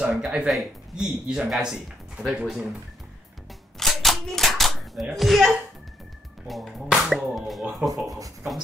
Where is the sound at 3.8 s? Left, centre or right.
Centre.